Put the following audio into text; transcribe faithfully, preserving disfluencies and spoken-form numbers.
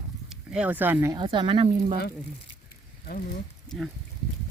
เอ้ยเอาซ่อนไหนเอาซ่อนมานำยินบ่ เอาหนู อ่ะ